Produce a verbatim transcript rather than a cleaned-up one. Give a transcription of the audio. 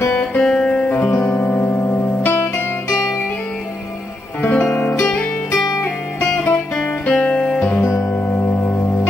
(no speech)